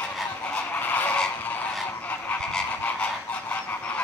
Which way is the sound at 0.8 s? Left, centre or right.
Left.